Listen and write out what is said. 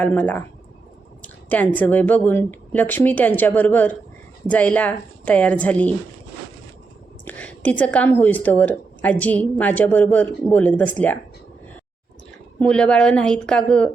मला. त्यांचं वय बघून लक्ष्मी त्यांच्याबरोबर जायला तयार झाली. तिचं काम होईस्तोवर आजी माझ्याबरोबर बोलत बसल्या. मुलं बाळं नाहीत का गं?